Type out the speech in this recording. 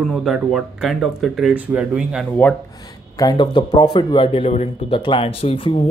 Know that what kind of the trades we are doing and what kind of the profit we are delivering to the client. So if you